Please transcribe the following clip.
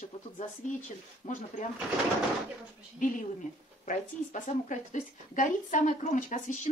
Вот тут засвечен, можно прям белилами пройтись по самому краю. То есть горит самая кромочка, освещена.